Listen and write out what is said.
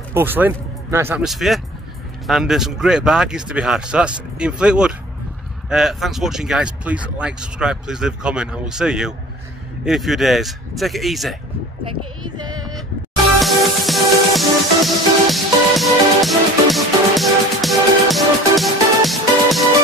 Bustling, nice atmosphere, and there's some great bargains to be had. So that's in Fleetwood. Thanks for watching, guys. Please like, subscribe, please leave a comment, and we'll see you in a few days. Take it easy. Take it easy.